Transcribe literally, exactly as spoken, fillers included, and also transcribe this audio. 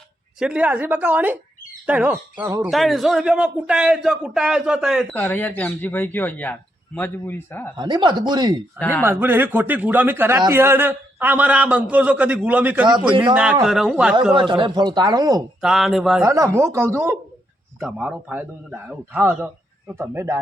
કેટલી હાજરી બકાવાની? ત્રણસો ત્રણસો રૂપિયામાં કુટાય જો, કુટાય જો તય. કરે યાર પ્રેમજીભાઈ, કયો યાર, મજબૂરી છે. હાની મજબૂરી? અને મજબૂરી એવી ખોટી ગુલામી કરાતી હે ને. આ મારા આ બંકો જો કદી ગુલામી કદી કોઈની ના કરે. હું વાત કરો છો? ચડે ફળું તાણ હું. તાને ભાઈ. ના ના, હું કહું છું તમારો ફાયદો જો ડાયો ઉઠાવો છો તો તમે.